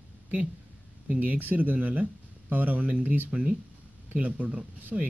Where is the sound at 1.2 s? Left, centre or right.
Right.